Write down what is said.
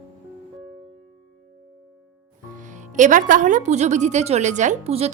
এবার তাহলে পুজো বিধিতে চলে যাই। পুজো।